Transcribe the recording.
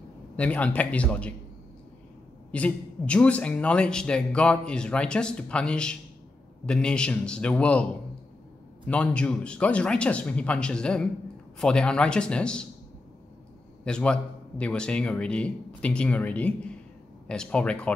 Let me unpack this logic. You see, Jews acknowledge that God is righteous to punish the nations, the world, non-Jews. God is righteous when he punishes them for their unrighteousness. That's what they were saying already, thinking already, as Paul recorded.